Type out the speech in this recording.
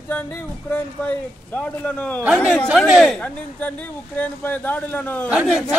ఖండించండి ఉక్రెయిన్ పై దాడులను, ఖండించండి ఉక్రెయిన్ పై దాడులను.